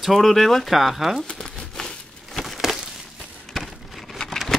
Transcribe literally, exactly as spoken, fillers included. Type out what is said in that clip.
Toro de la Caja.